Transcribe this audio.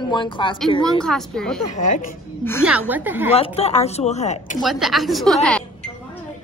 In one class period. In one class period. What the heck? Yeah, what the heck? What the actual heck? What the actual heck?